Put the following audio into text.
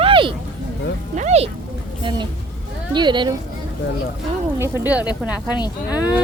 ได้ ได้ นั่นนี่ ยืดได้ดู แม่นบ่ อ้าว นี่เพิ่นเลือกเลยพุ่นน่ะทางนี้.